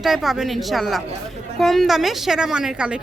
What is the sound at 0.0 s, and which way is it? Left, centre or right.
Speech, centre.